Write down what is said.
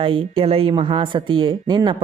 ಎಲೈ ಮಹಾಸತಿಯೇ, ನಿನ್ನ.